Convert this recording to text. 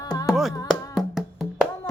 ওই।